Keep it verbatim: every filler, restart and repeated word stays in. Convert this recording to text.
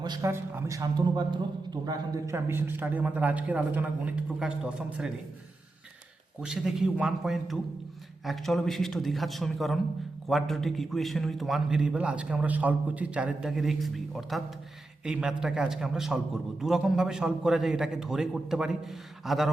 নমস্কার, আমি শান্তনু পাত্র। তোমরা এখন দেখছো অ্যাম্বিশন স্টাডি। আমাদের আজকের আলোচনা গণিত প্রকাশ দশম শ্রেণী। কোষে দেখি one point two, এক চল বিশিষ্ট দ্বিঘাত সমীকরণ, quadratic equation with one variable। আজকে আমরা সলভ করছি চারের দাগের এক্স বি, অর্থাৎ এই ম্যাথটাকে আজকে আমরা সলভ করব। দুরকমভাবে সলভ করা যায়, এটাকে ধরে করতে পারি, আদার।